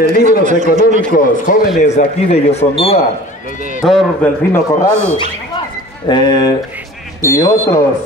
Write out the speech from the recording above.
Libros económicos, jóvenes aquí de Yosondúa, doctor Delfino Corral y otros.